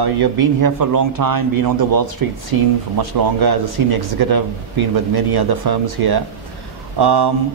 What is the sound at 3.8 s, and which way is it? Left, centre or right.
Speech, right.